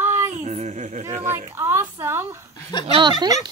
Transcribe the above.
Eyes. You're like awesome. Oh, thank